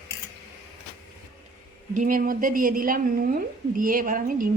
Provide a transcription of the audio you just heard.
ডিমের মধ্যে দিয়ে দিলাম নুন, দিয়ে এবার আমি ডিম।